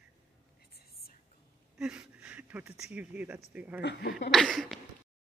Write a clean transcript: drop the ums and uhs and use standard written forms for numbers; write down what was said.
It's a circle. No, it's a TV. That's the art.